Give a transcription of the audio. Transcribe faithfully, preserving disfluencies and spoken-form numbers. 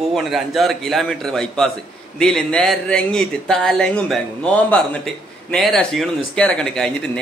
പോവാണ് ഒരു അഞ്ചാറ് കിലോമീറ്റർ ബൈപ്പാസ്. ഇതിൽ നിരങ്ങിയിട്ട് തലങ്ങും ബാങ്ങും നോമ്പറന്നിട്ട് നേരെ ക്ഷീണം നിസ്കാരൊക്കെ കഴിഞ്ഞിട്ട്.